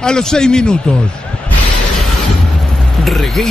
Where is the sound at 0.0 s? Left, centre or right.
Centre.